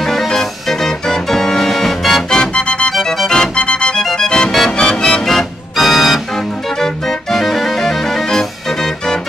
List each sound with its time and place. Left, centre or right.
0.0 s music: centre
2.2 s music: centre
2.9 s music: centre
4.7 s music: centre
5.2 s organ: centre